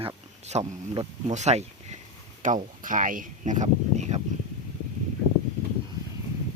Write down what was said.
ครับซ่อมรถมอเตอร์ไซค์ เก่าขายนะครับนี่ครับ